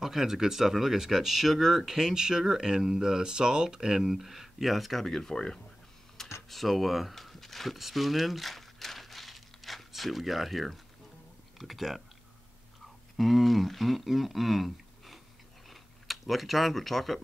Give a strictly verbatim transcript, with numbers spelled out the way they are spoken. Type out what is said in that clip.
All kinds of good stuff. And look, it's got sugar, cane sugar, and uh, salt, and yeah, it's gotta be good for you. So uh, put the spoon in. Let's see what we got here. Look at that. Mmm, mm, mm, mm. Lucky Charms with chocolate.